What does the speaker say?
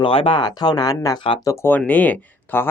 100 บาทเท่านั้นนะครับทุกคนนี่ถอน